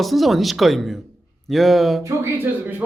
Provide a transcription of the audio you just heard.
Bastığın zaman hiç kaymıyor. Ya. Çok iyi çözülmüş.